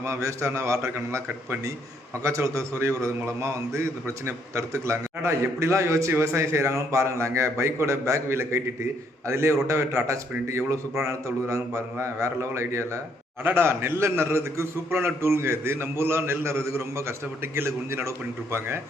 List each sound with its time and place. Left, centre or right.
0.0 s a man's voice: right